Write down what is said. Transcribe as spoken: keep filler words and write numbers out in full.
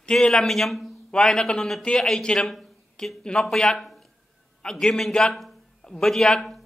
Téye làmmiñam, waaye naka noonu téye ay cëram ci nopp yaag ak gémmiñ gaag bët yaag.